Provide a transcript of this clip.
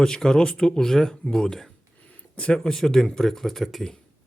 Точка росту вже буде. Це ось один приклад такий.